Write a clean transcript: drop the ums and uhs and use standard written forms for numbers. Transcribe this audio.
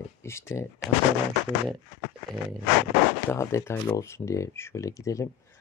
İşte hatta ben şöyle daha detaylı olsun diye şöyle gidelim.